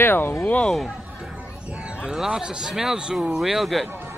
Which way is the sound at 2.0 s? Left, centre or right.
Centre.